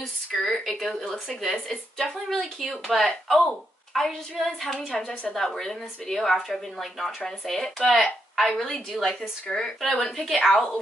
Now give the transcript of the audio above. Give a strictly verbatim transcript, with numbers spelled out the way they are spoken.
Skirt, it goes, it looks like this. It's definitely really cute, but oh, I just realized how many times I've said that word in this video after I've been like not trying to say it, but I really do like this skirt, but I wouldn't pick it out.